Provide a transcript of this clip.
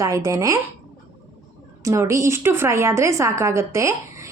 ಇದ್ದೇನೆ. ನೋಡಿ, ಇಷ್ಟು ಫ್ರೈ ಆದರೆ ಸಾಕಾಗುತ್ತೆ.